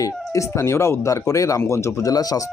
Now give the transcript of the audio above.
স্থানীয়রা উদ্ধার করে রামগঞ্জ উপজেলা স্বাস্থ্য।